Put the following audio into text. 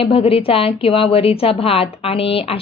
भगरीचा किंवा वरीचा भात आणि.